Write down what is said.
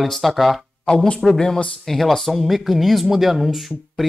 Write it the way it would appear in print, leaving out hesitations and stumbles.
Destacar alguns problemas em relação ao mecanismo de anúncio.